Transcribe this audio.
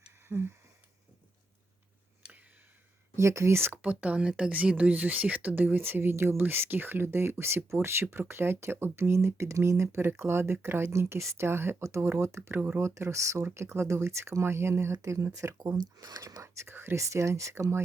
Як віск потане, так зійдуть з усіх, хто дивиться відео, близьких людей, усі порчі, прокляття, обміни, підміни, переклади, крадніки, стяги, отвороти, привороти, розсорки, кладовицька магія, негативна, церковна, мусульманська, християнська магія.